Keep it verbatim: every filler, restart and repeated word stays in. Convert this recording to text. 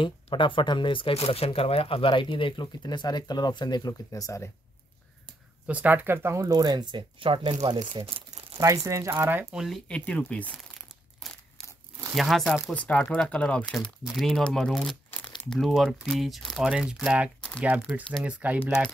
फटाफट हमने इसका ही प्रोडक्शन करवाया। अब वैरायटी देख लो कितने सारे, कलर ऑप्शन देख लो कितने सारे। तो स्टार्ट करता हूँ लो रेंज से, शॉर्ट लेंथ वाले से। प्राइस रेंज आ रहा है only eighty rupees. यहाँ से आपको स्टार्ट हो रहा है colour option, green और मरून, ब्लू और peach, orange black, gap bits संग स्काई ब्लैक।